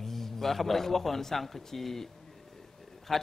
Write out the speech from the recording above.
Waaw, xam nga dañu waxoon sànq ci.